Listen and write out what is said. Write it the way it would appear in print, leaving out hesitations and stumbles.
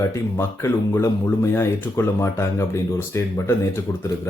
மக்கள் உங்களை முழுமையா ஏற்றுக்கொள்ள மாட்டாங்க அப்படின்ற ஒரு ஸ்டேட்மெண்ட்டை நேற்று கொடுத்திருக்கிறார்.